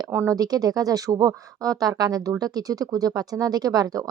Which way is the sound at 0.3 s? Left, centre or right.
Right.